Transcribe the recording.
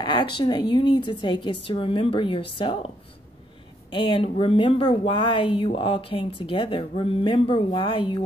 Action that you need to take is to remember yourself and remember why you all came together. Remember why you